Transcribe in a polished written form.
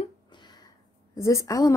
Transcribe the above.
This element.